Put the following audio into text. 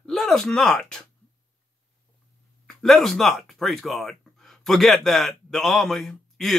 Let us not, praise God, forget that the Army